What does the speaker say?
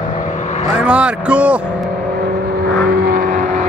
Vai Marco!